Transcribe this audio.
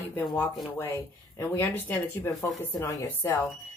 You've been walking away, and we understand that you've been focusing on yourself.